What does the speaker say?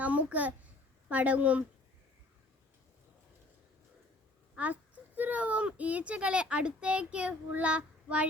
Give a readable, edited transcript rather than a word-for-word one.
നമുക്ക് മടങ്ങും. അസ്ത്രവും ഈച്ചകളെ അടുത്തേക്ക് ഉള്ള വഴി.